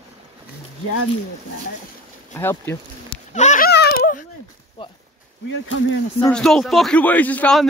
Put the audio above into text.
Jab me with that. I helped you. What? We gotta come here in the summer. There's no fucking way you just found